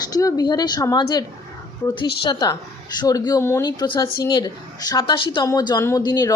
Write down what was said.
রাষ্ট্রীয় বিহারী সমাজের প্রতিষ্ঠাতা স্বর্গীয় মণিপ্রসাদ সিংয়ের ৮৭তম জন্মদিনে।